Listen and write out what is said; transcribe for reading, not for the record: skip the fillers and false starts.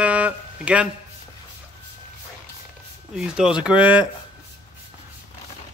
Again, these doors are great.